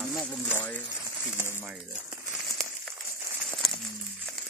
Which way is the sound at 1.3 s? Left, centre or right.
Left.